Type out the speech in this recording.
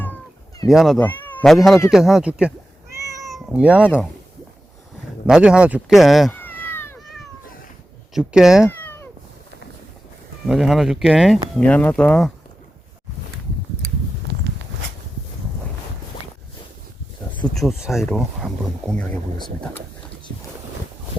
미안하다. 나중에 하나 줄게, 하나 줄게. 미안하다. 나중에 하나 줄게. 줄게. 나중에 하나 줄게. 미안하다. 자, 수초 사이로 한번 공략해 보겠습니다.